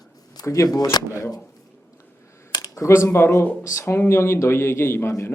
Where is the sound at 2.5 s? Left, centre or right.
Left.